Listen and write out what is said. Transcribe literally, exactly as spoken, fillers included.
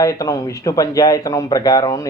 విష్ణు పంచాయతనం ప్రకారం.